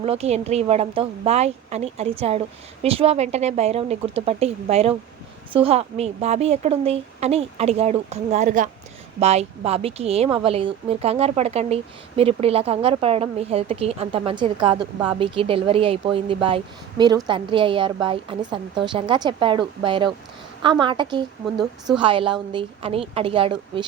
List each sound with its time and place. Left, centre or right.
0.0 s speech: right
21.4 s a woman's voice: centre
21.9 s speech: right